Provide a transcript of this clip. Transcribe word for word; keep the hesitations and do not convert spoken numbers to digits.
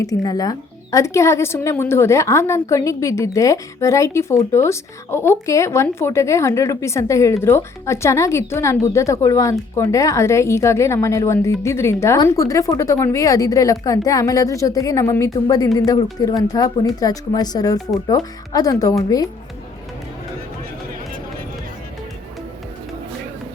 ತಿನ್ನಲ್ಲ. ಅದಕ್ಕೆ ಹಾಗೆ ಸುಮ್ಮನೆ ಮುಂದೆ ಹೋದೆ. ಆಗ ನನ್ನ ಕಣ್ಣಿಗೆ ಬಿದ್ದಿದ್ದೆ variety photos. Okay, ಒಂದು ಫೋಟೋಗೆ ಹಂಡ್ರೆಡ್ ರುಪೀಸ್ ಅಂತ ಹೇಳಿದ್ರು. ಅದು ಚೆನ್ನಾಗಿತ್ತು. ನಾನು ಬುದ್ಧ ತಗೊಳ್ಳುವ ಅಂದ್ಕೊಂಡೆ, ಆದರೆ ಈಗಾಗಲೇ ನಮ್ಮ ಮನೇಲಿ ಒಂದು ಇದ್ದಿದ್ರಿಂದ ಒಂದು ಕುದುರೆ ಫೋಟೋ ತೊಗೊಂಡ್ವಿ, ಅದಿದ್ರೆ ಲಕ್ಕಂತೆ. ಆಮೇಲೆ ಅದ್ರ ಜೊತೆಗೆ ನಮ್ಮ ಮಮ್ಮಿ ತುಂಬ ದಿನದಿಂದ ಹುಡುಕ್ತಿರುವಂತಹ ಪುನೀತ್ ರಾಜ್ಕುಮಾರ್ ಸರ್ ಅವ್ರ ಫೋಟೋ ಅದೊಂದು ತೊಗೊಂಡ್ವಿ.